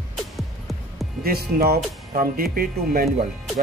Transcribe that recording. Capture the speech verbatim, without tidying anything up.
This knob from D P to manual.